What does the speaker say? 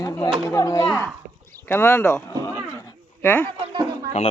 കിണറുണ്ടോ? ഏ?